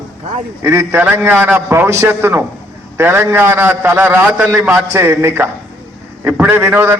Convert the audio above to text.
ఇది తెలంగాణ భవిష్యత్తును, తెలంగాణ తలరాతల్ని మార్చే ఎన్నిక. ఇప్పుడే వినోద్.